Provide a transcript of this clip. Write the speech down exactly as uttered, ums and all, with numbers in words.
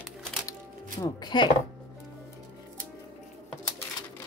Okay.